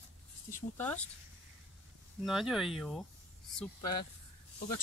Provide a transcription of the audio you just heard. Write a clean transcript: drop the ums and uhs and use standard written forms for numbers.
Ezt is mutasd. Nagyon jó. Szuper.